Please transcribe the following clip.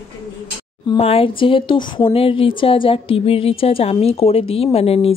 মায়ের যেহেতু ফোনের রিচার্জ আর টিভির রিচার্জ আমি করে দিই, মানে।